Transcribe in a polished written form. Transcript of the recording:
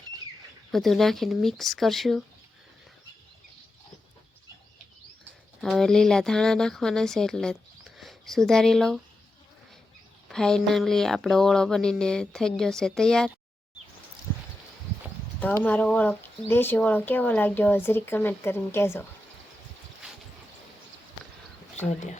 બધું નાખીને મિક્સ કરશું. હવે લીલા ધાણા નાખવાના છે એટલે સુધારી લઉં. ફાઇનલી આપણો ઓળો બનીને થઈ ગયો છે તૈયાર. તો અમારો ઓળો, દેશી ઓળો કેવો લાગ્યો, જરીક કમેન્ટ કરીને કહેજો. જોઈ.